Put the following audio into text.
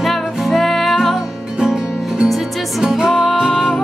Never fail to disappoint.